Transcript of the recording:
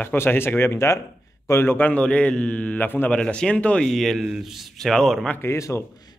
Las cosas esas que voy a pintar, colocándole la funda para el asiento y el cebador, más que eso.